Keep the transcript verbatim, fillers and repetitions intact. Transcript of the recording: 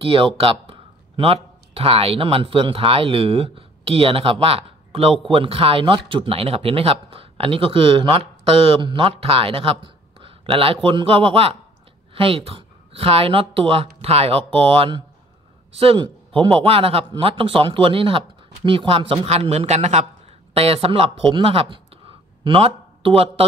กี่ยวกับ น็อตถ่ายน้ำมันเฟืองท้ายหรือเกียร์นะครับ ว่าเราควรคลายน็อตจุดไหนนะครับ เห็นไหมครับ อันนี้ก็คือน็อตเติมน็อตถ่ายนะครับ หลายๆคนก็บอกว่า ให้ คลายน็อตตัวถ่ายออกก่อน ซึ่งผมบอกว่านะครับน็อตทั้งสองตัวนี้นะครับ มีความสำคัญเหมือนกันนะครับ แต่สำหรับผมนะครับ น็อตตัวเติม